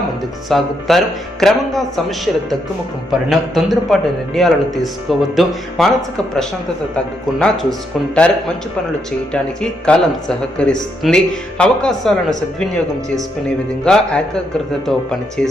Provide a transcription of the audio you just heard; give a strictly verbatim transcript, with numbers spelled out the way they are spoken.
ముందుకు సాగుతారు. క్రమంగా సమస్యలు తగ్గుముఖం పడిన తొందరపాటు నిర్ణయాలను తీసుకోవద్దు. మానసిక ప్రశాంతత తగ్గకుండా చూసుకుంటారు. మంచి పనులు చేయటానికి కాలం సహకరిస్తుంది. అవకాశాలను సద్వినియోగం చేసుకునే విధంగా ఏకాగ్రతతో పనిచేసి.